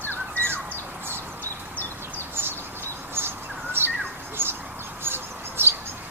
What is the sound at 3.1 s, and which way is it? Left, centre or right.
Bird, right.